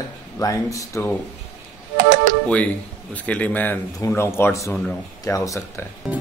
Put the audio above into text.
Lines, तो वही उसके लिए मैं ढूंढ रहा हूँ, कॉर्ड्स ढूंढ रहा हूँ क्या हो सकता है।